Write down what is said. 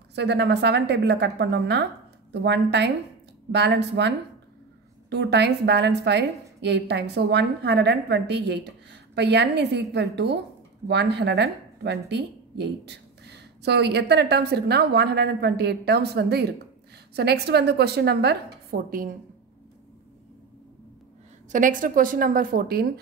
So இதை நம்ம 7 டேபிளில் கட் பண்ணோம்னா 1 time, balance 1, 2 times, balance 5, 8 times. So 128. இப்போ n is equal to 128. So எத்தனை டேர்ம்ஸ் இருக்குன்னா 128 டேர்ம்ஸ் வந்து இருக்குது. ஸோ நெக்ஸ்ட் வந்து question number 14. So next question number 14.